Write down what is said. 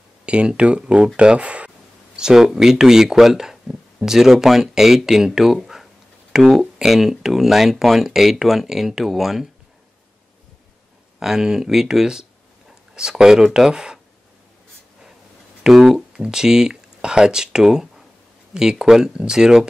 into root of, so V2 equal 0.8 into 2 into 9.81 into 1, and V2 is square root of 2GH2 equal 0.